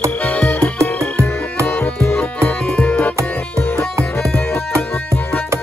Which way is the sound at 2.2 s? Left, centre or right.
Centre.